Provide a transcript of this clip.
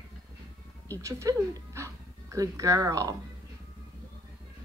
Eat your food. Good girl.